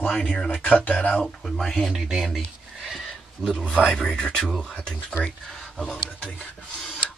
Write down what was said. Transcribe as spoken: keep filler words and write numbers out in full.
Line here, and I cut that out with my handy dandy little vibrator tool. That thing's great. I love that thing.